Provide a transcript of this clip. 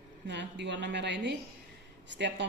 Nah, di warna merah ini setiap